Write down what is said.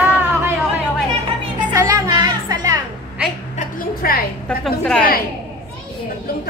Okay. Isa lang ha, isa lang. Ay, tatlong try. Tatlong try. Tatlong.